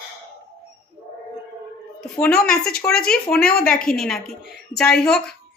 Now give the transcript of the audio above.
তো ফোনেও মেসেজ করেছি, ফোনেও দেখিনি নাকি। যাই হোক।